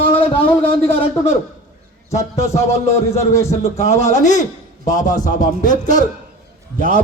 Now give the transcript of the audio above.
కావాలని రాహుల్ గాంధీ గారు అంటున్నారు. చట్టసభల్లో రిజర్వేషన్లు కావాలని బాబాసాహెబ్ అంబేద్కర్.